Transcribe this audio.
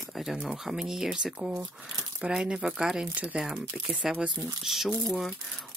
I don't know how many years ago, but I never got into them because I wasn't sure.